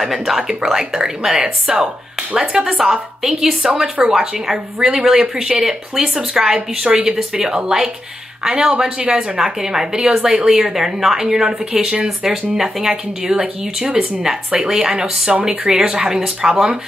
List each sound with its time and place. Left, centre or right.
0.1 s speech: centre; by 1.9 s right
2.6 s speech: centre